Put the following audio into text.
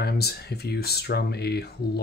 If you strum a